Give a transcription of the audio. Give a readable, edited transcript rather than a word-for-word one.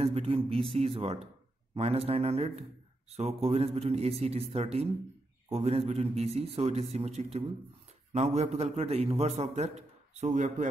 Between BC is what? Minus 900. So covariance between AC it is 13, covariance between BC, so it is symmetric table. Now we have to calculate the inverse of that. So we have to